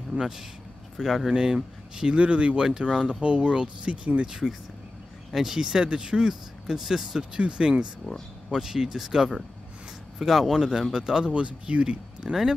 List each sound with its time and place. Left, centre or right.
0.9 s speech: centre
1.3 s speech: centre
2.1 s speech: right
2.6 s speech: centre; by 4.3 s right
5.3 s speech: centre
7.3 s speech: right
8.5 s speech: centre
11.3 s speech: right